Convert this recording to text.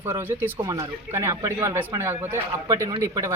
రోజు తీసుకోమన్నారు. కానీ అప్పటికి వాళ్ళు రెస్పాండ్ కాకపోతే అప్పటి నుండి ఇప్పటి వరకు.